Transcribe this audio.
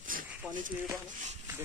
पानी चाहिए।